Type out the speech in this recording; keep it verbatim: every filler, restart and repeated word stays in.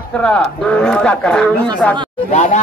अकरा. तेवीस अकरा. तेवीस.